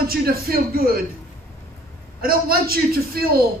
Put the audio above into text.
Want you to feel good. I don't want you to feel